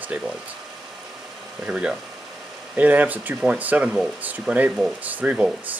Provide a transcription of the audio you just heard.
Stabilite. So here we go. 8 amps at 2.7 volts, 2.8 volts, 3 volts,